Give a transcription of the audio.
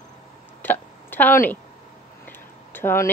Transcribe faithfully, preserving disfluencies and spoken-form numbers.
T- Tony. Tony.